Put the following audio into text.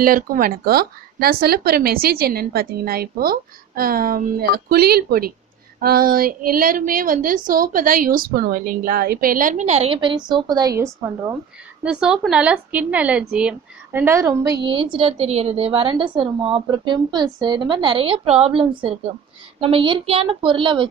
எல்லாருக்கும் வணக்கம். நான் சொல்ல போகிற மெசேஜ் என்னன்னு பார்த்தீங்கன்னா, இப்போது குளியல் பொடி. எல்லாருமே வந்து சோப்பை தான் யூஸ் பண்ணுவோம் இல்லைங்களா? இப்போ எல்லாருமே நிறைய பேர் சோப்பு தான் யூஸ் பண்ணுறோம். இந்த சோப்புனால ஸ்கின் அலர்ஜி, ரெண்டாவது ரொம்ப ஏஜ்டாக தெரியறது, வறண்ட சருமம், அப்புறம் பிம்பிள்ஸு, இந்த மாதிரி நிறைய ப்ராப்ளம்ஸ் இருக்குது. நம்ம இயற்கையான பொருளை வச்சு.